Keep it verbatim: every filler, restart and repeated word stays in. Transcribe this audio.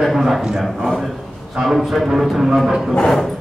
এখন রাখি না। আমাদের শালম সাহেব বলেছেন ওনার বক্তব্য।